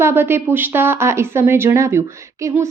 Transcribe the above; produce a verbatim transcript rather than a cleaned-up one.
બાબતે પૂછતા આ ઈસમે જણાવ્યું કે હું.